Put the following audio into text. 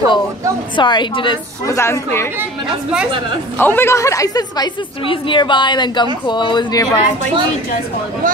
Sorry, was that unclear? Oh my god, I said Spices 3 is nearby and then Gum Kuo is nearby.